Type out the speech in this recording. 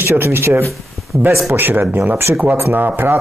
Oczywiście bezpośrednio, na przykład na pracę.